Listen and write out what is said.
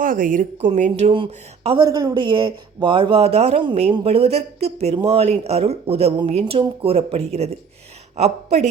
இருக்கும் என்றும் அவர்களுடைய வாழ்வாதாரம் மேம்படுவதற்கு பெருமாளின் அருள் உதவும் என்றும் கூறப்படுகிறது. அப்படி.